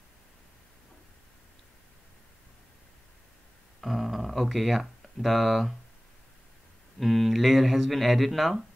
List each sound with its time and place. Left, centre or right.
3.8 s speech: centre
7.0 s speech: centre